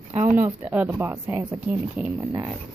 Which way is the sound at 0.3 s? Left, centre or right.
Centre.